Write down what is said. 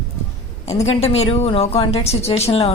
ఎందుకంటే మీరు no contact సిచ్యువేషన్లో.